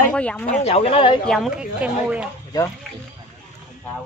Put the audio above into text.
Không có giọng nha. Dầu cho nó đi. Giọng cái cây mui à. Chưa?